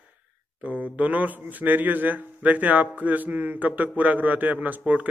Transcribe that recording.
तो दोनों सिनेरियोज हैं, देखते हैं आप कब तक पूरा करवाते हैं अपना सपोर्ट।